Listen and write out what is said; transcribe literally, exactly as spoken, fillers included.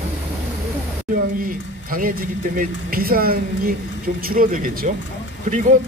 저항이 강해지기 때문에 비산이 좀 줄어들겠죠. 그리고.